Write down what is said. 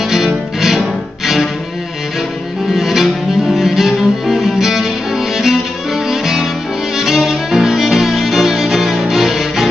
(no speech)